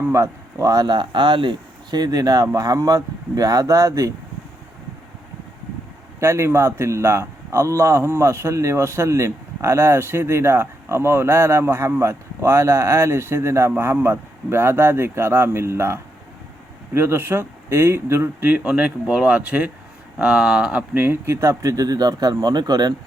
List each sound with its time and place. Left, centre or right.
0.0 s speech: right
6.1 s a man's voice: right; by 20.8 s centre
20.9 s speech: right